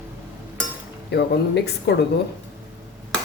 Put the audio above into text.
ಇವಾಗ ಒಂದು ಮಿಕ್ಸ್ ಕೊಡೋದು.